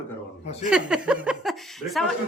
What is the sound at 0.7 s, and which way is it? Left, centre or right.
A woman's voice, centre.